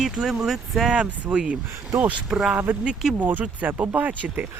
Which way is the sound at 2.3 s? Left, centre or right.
Centre.